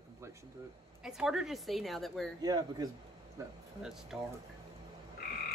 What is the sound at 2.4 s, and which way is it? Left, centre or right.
Speech, centre.